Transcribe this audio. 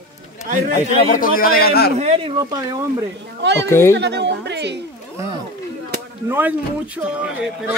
Hay la oportunidad de ganar. Mujer y ropa de hombre. Oye, me gusta la de hombre. No es mucho, pero.